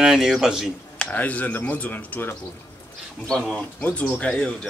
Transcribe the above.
Newe pazvinhu. Hayi, zvanda modzoka nditora pondo. Mufano wangu. Modzoka, elder.